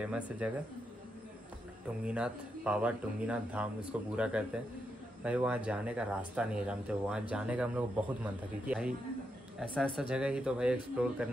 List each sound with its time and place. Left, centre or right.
0.0 s speech: centre
2.0 s speech: centre